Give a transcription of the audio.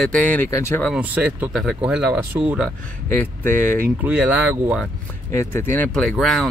De tenis, cancha de baloncesto, te recogen la basura, incluye el agua, tiene playground.